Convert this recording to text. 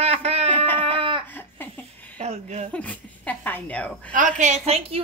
That was good. I know. Okay, thank you.